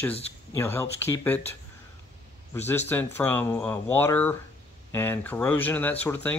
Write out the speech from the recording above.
Is, you know, helps keep it resistant from water and corrosion and that sort of thing.